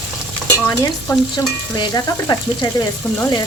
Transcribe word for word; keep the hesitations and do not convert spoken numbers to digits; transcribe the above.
Onions కొంచెం వేగాక అప్పుడు పచ్చిమిర్చి అయితే వేసుకుందాం. లేదా.